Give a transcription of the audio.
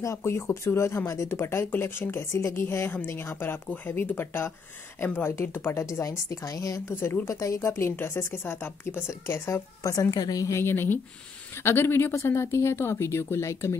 आपको ये खूबसूरत हमारे दुपट्टा कलेक्शन कैसी लगी है। हमने यहाँ पर आपको हैवी दुपट्टा, एम्ब्रॉयडर्ड दुपट्टा डिज़ाइंस दिखाए हैं, तो ज़रूर बताइएगा प्लेन ड्रेसेस के साथ आपकी कैसा पसंद कर रहे हैं या नहीं। अगर वीडियो पसंद आती है तो आप वीडियो को लाइक, कमेंट।